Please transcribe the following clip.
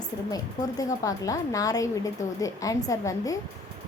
சிறுமை. பொறுத்துக பார்க்கலாம். நாரை விடு தூது. ஆன்சர் வந்து